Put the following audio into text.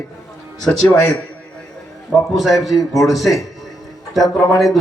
सचिव आहेत बापूसाहेबजी घोडसे, त्याचप्रमाणे.